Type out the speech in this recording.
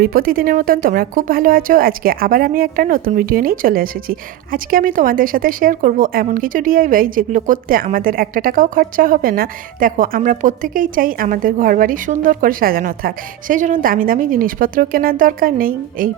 প্রতিদিনের মতন তোমরা খুব ভালো আছো। আজকে আবার আমি একটা নতুন ভিডিও নিয়ে চলে এসেছি। আজকে আমি তোমাদের সাথে শেয়ার করব এমন কিছু ডিআইওয়াই যেগুলো করতে আমাদের একটা টাকাও খরচা হবে না। দেখো, আমরা প্রত্যেকেই চাই আমাদের ঘরবাড়ি সুন্দর করে সাজানো থাক, সেই জন্য দামি দামি জিনিসপত্র কেনার দরকার নেই। এই